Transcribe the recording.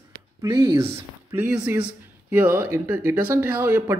Please. Please is here, it doesn't have a